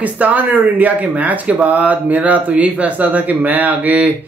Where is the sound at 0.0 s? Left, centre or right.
Right.